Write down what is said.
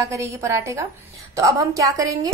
करेगी पराठे का। तो अब हम क्या करेंगे,